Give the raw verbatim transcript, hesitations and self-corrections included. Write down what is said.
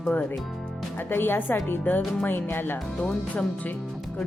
बहरेल. आता यासाठी दर महिन्याला दोन चमचे.